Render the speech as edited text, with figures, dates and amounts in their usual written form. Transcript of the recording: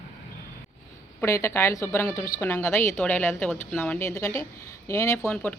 ఇప్పుడైతే కాయలు శుభ్రంగా తుడుచుకున్నాం కదా, ఈ తోడేలు వెళ్తే ఉంచుకుందామండి. ఎందుకంటే నేనే ఫోన్ పట్టుకు.